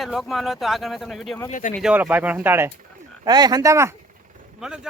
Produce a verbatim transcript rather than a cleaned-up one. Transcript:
લોકમાં લો તો આગળ મેં તમને વિડીયો મોકલ્યો તો નીચે ઓલો ભાઈ પણ હંતાડે. એ હંતામાં. મને.